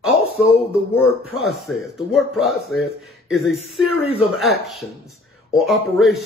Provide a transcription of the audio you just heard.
Also, the word process. The word process is a series of actions or operations.